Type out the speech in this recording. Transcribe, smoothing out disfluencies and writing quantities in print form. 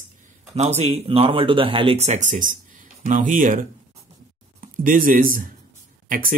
Now see, normal to the helix axis. Now here, this is axis.